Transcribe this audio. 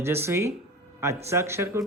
ओजस्वी, आजचं अक्षर कुठलं?